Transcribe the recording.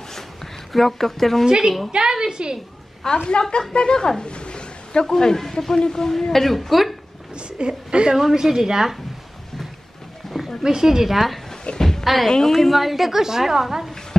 Vloggertalernikuuvoq. Suli, taavisi. Aa, vloggertalerama. Takunikuunngilaq. Aluukkut. Taava misililaa. Misililaa. Ai, oqimaajusarpaat. Takussuara.